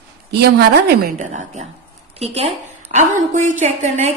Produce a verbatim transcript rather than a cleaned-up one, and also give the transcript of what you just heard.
ये हमारा रिमाइंडर आ गया। ठीक है, अब हमको ये चेक करना है।